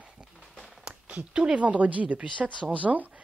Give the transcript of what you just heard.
qui tous les vendredis depuis 700 ans